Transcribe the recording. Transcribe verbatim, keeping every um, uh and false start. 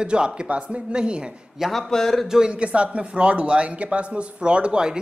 जो आपके पास में नहीं है। यहां पर जो इनके साथ में फ्रॉड हुआ, इनके पास में उस फ्रॉड को आइडेंटिफाई।